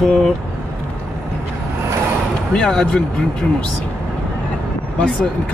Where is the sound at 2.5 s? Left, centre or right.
Centre.